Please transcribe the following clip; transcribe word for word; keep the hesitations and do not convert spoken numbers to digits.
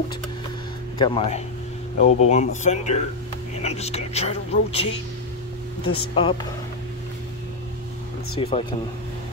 Got my elbow on the fender, and I'm just gonna try to rotate this up. Let's see if I can.